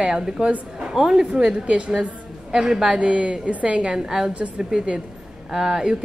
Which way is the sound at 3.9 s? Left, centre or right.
Centre.